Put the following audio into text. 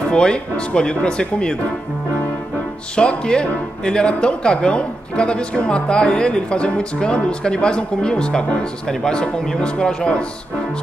Foi escolhido para ser comido. Só que ele era tão cagão que cada vez que iam matar ele, ele fazia muito escândalo. Os canibais não comiam os cagões, os canibais só comiam os corajosos. Os